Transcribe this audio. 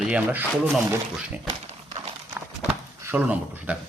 যাই আমরা 16 নম্বর প্রশ্নে। 16 নম্বর প্রশ্ন দেখো।